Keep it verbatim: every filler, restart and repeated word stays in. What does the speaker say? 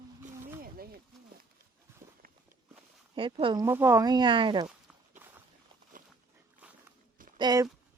ยังไม่เห็นเลยเห็ดผึ้งอะ เห็ดเผิงบ่พอง่ายๆดอก แต่